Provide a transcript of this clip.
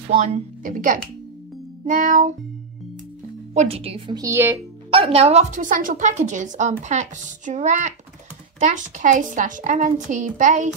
1. There we go. Now, what do you do from here? Oh, now we're off to essential packages. Unpack strap -k /mnt base.